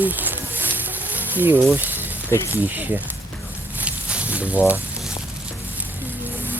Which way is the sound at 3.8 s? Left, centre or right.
Centre.